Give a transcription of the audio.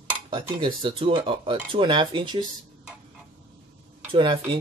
I think it's 2.5 inches. 2.5 inch.